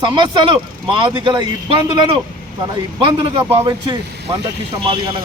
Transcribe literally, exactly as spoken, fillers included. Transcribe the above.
సమస్యలు, మాదిగల ఇబ్బందులను తన ఇబ్బందులుగా భావించి మందకృష్ణ మాదిగ.